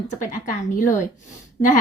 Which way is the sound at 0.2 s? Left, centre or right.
Left.